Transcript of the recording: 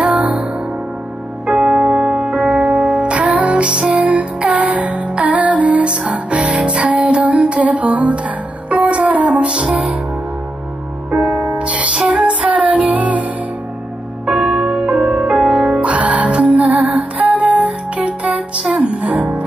당신의 안에서 살던 때보다 모자람 없이 주신 사랑이 과분하다 느낄 때쯤 난.